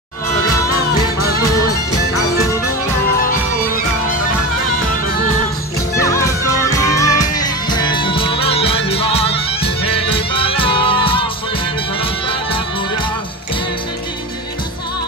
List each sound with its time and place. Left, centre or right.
5.9 s music: centre